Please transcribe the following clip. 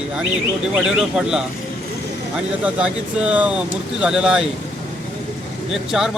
आणि तो डिवायडरवर पडला आणि त्याचा जागीच मृत्यू झालेला आहे. एक चार.